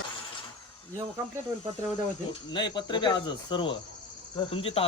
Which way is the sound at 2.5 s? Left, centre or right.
Centre.